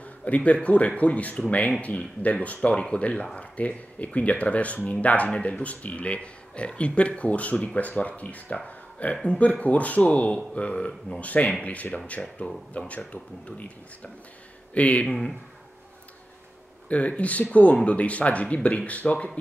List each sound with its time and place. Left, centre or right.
0.0 s speech: left
9.1 s speech: centre
9.4 s speech: left
16.9 s speech: left